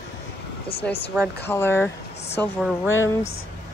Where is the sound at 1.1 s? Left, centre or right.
Centre.